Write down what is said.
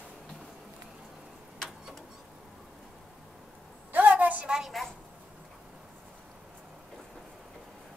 ドアが閉まります。